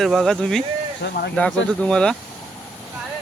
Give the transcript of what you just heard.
तर बघा तुम्ही, दाखवतो तुम्हाला.